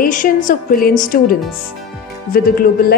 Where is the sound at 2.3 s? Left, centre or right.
Left.